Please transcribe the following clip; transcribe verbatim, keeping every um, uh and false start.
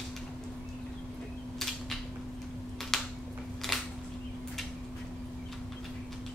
(no speech)